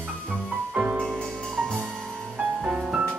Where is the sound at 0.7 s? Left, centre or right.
Right.